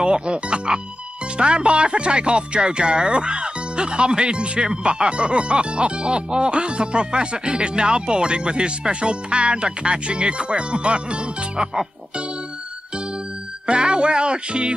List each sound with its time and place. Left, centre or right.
0.0 s speech: right
13.7 s speech: right